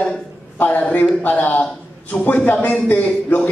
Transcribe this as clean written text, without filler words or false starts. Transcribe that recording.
Para supuestamente los que